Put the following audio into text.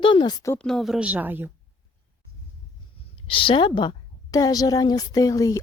До наступного врожаю. Шеба теж ранньостиглий.